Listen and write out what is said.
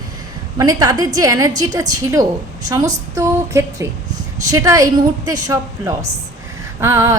মানে তাদের যে এনার্জিটা ছিল সমস্ত ক্ষেত্রে, সেটা এই মুহূর্তে সব লস।